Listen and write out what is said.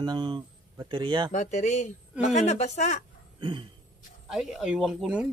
Ng baterya. Battery. Baka nabasa. Ay, aywan ko nun.